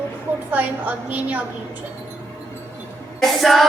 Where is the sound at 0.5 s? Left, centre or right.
Right.